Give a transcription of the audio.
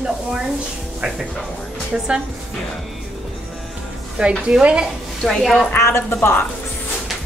The orange. I think the orange. This one? Yeah. Do I do it? Do I go out of the box?